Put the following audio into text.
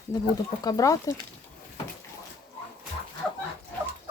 Не буду поки брати.